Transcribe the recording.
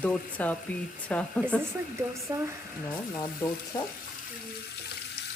Dosa, pizza. Is this like dosa? No, not dosa.